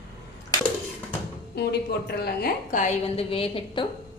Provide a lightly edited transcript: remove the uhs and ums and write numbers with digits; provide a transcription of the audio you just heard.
மூடி போட்டுடலாங்க. காய் வந்து வேகட்டும்.